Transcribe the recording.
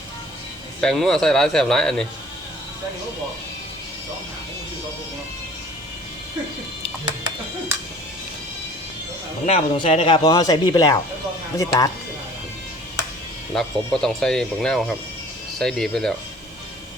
แป้งนัวใส่หลายแซ่บหลายอันนี้ บักนาวบ่ต้องใส่นะครับเพราะเราใส่บีไปแล้ว มันสิตัด รับผมบ่ต้องใส่บักนาวครับ ใส่ดีไปแล้ว